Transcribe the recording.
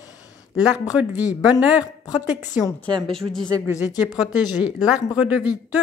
L'arbre de vie, bonheur, protection. Tiens, ben je vous disais que vous étiez protégés. L'arbre de vie te